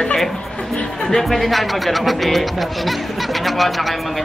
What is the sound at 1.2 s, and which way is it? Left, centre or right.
Speech, centre.